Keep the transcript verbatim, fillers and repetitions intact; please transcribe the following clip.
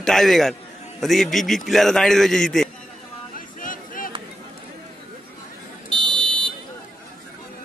Tie breaker, ওদিকে big big প্লেয়াররা দাঁড়িয়ে রয়েছে জিতে।